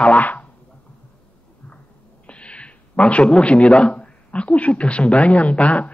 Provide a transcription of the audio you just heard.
Salah. Maksudmu gini toh, aku sudah sembahyang, Pak.